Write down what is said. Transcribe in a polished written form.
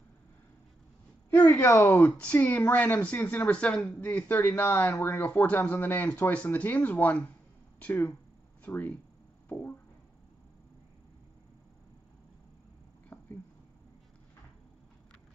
Here we go. Team random CNC number 7039. We're going to go 4 times on the names, twice on the teams. 1, 2, 3, 4. Copy.